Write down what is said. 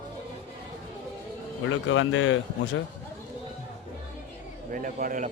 உள்ளுக்கு வந்து முசு வேலைப்பாடுகளை.